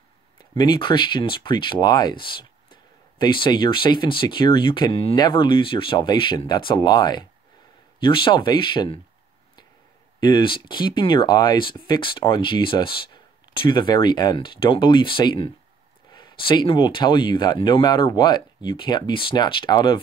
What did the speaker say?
Many Christians preach lies. They say you're safe and secure, you can never lose your salvation. That's a lie. Your salvation is keeping your eyes fixed on Jesus to the very end. Don't believe Satan. Satan will tell you that no matter what, you can't be snatched out of